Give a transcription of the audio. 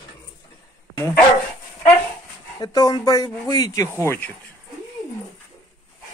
Это он выйти хочет.